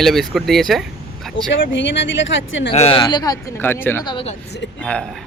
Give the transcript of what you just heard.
Biscuit দিয়েছে, খাচ্ছে। ওকে আবার ভেঙে না দিলে খাচ্ছে না, হ্যাঁ, গোটা দিলে খাচ্ছে না, খাচ্ছে না। তবে খাচ্ছে। হ্যাঁ।